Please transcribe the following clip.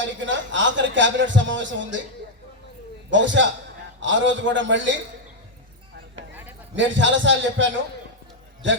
తారీఖున ఆఖరి కేబినెట్ సమావేశం ఉంది. బహుశా ఆ రోజు కూడా మళ్ళీ నేను చాలాసార్లు చెప్పాను.